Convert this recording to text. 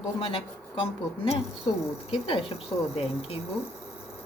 Бо в мене компот не солодкий, треба, щоб солоденький був.